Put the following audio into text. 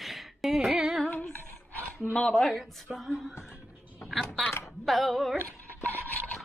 My dance floor.